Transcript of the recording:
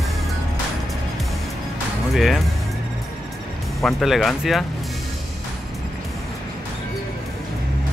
Muy bien. Cuánta elegancia.